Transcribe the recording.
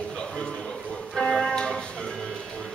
That personal work program.